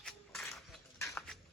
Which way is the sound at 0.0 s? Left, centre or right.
Centre.